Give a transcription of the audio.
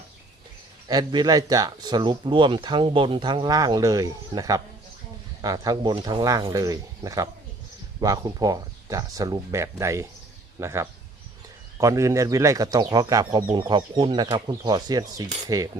แอดวิไลจะสรุปร่วมทั้งบนทั้งล่างเลยนะครับ ทั้งบนทั้งล่างเลยนะครับ ว่าคุณพ่อจะสรุปแบบใด นะครับ ก่อนอื่นแอดวิไลก็ต้องขอกราบขอบบุญขอบคุณนะครับ คุณพ่อเซียนสีเทพ